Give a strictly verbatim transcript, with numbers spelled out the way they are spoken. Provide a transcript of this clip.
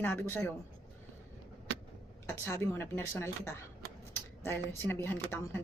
Sinabi ko sa'yo at sabi mo na pinersonal kita dahil sinabihan kitang.